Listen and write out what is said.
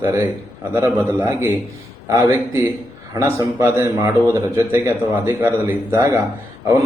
ಅದರ ಬದಲಾಗಿ ಆ ವ್ಯಕ್ತಿ ಹಣ ಸಂಪಾದನೆ ಮಾಡುವುದರ ಜೊತೆಗೆ ಅಥವಾ ಅಧಿಕಾರದಲ್ಲಿ ಇದ್ದಾಗ ಅವನು.